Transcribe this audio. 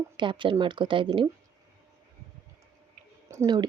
Capture ಮಾಡ್ಕೋತಾ ಇದ್ದೀನಿ ನೋಡಿ.